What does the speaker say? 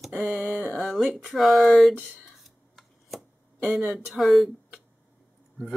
And Electrode. And a Togepi.